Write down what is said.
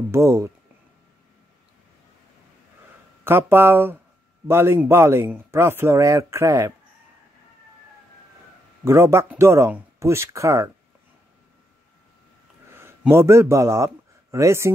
Boat. Kapal baling-baling, propeller aircraft. Gerobak dorong, push cart. Mobil balap, racing.